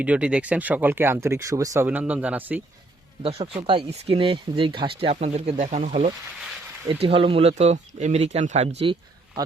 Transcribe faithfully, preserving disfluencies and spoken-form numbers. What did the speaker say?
ভিডিওটি দেখছেন সকলকে আন্তরিক শুভেচ্ছা অভিনন্দন জানাচ্ছি। দর্শক শ্রোতা, স্ক্রিনে যে ঘাসটি আপনাদেরকে দেখানো হলো এটি হলো মূলত American five G.